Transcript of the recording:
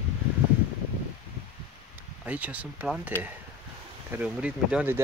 Aici sunt plante care au murit milioane de